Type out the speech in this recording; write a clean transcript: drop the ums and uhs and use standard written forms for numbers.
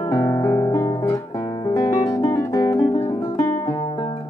(no speech)